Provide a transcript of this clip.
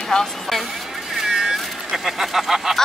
House.